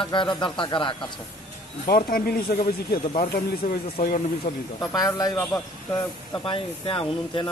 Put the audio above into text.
गएर दर्ता गराएका छौँ। वार्ता मिलिसकेपछि के त? वार्ता मिलिसकेपछि सही गर्न मिल्छ नि त। तपाईँहरूलाई अब तपाईँ त्यहाँ हुनुहुन्थेन।